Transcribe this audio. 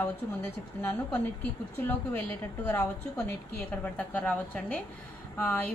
రావచ్చు, ముందే చెప్తున్నాను. కొన్నిటికి కుచ్చులోకి వెళ్ళేటట్టుగా రావచ్చు, కొన్నిటికి ఎక్కడ పడితే అక్కడ రావచ్చు అండి.